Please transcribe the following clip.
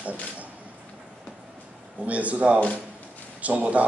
代表大会。我们也知道中国大。